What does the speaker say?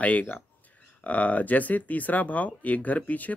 आएगा। जैसे तीसरा भाव एक घर पीछे,